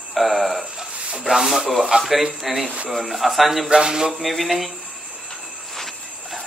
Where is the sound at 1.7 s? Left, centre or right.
Centre.